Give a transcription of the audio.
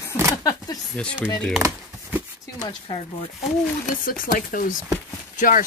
Yes, we do. Too much cardboard. Oh, this looks like those jar